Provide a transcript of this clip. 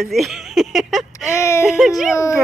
Did you